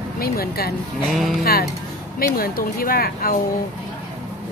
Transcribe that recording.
ไม่เหมือนกัน ค่ะ ไม่เหมือนตรงที่ว่าเอา